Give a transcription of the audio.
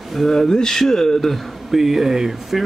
This should be a